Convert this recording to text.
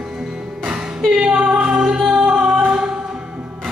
Jak.